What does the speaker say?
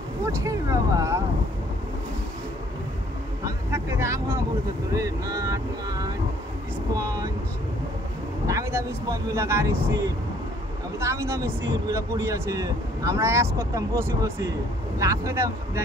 কঠিন ব্যাপার। আমাদের ফ্যাক্টরিতে আবহাওয়া পড়ে থাকতো রে, নাট মাট স্পঞ্জ, দামি দামি স্পঞ্জগুলা, গাড়ির সিট, তারপর দামি দামি সিটগুলো পড়ে আছে। আমরা অ্যাশ করতাম বসে বসে, লাফ হইতাম।